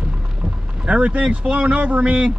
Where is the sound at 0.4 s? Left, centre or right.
Right.